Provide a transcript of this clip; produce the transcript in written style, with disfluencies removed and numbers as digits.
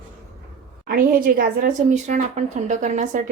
आणि हे जे गाजराचं मिश्रण आपण थंड करण्यासाठी